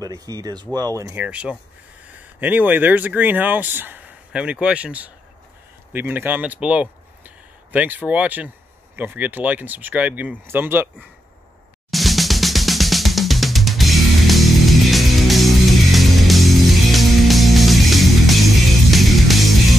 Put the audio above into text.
Bit of heat as well in here. So anyway, there's the greenhouse. Have any questions, leave them in the comments below. Thanks for watching. Don't forget to like and subscribe. Give me a thumbs up.